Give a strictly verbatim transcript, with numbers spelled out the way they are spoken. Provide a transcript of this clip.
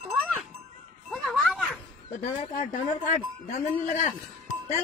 तो डानर काट, डानर काट, डानर नहीं लगा।